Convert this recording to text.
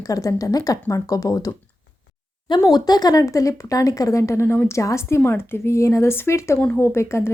ಕರದಂಟನ್ನು cut ಮಾಡ್ಕೋಬಹುದು. ನಮ್ಮ ಉತ್ತರ ಕರ್ನಾಟಕದಲ್ಲಿ ಪುಟಾಣಿ ಕರದಂಟನ್ನು ನಾವು ಜಾಸ್ತಿ ಮಾಡ್ತೀವಿ. ಏನಾದರೂ ಸ್ವೀಟ್ ತೊಗೊಂಡು ಹೋಗ್ಬೇಕಂದ್ರೆ.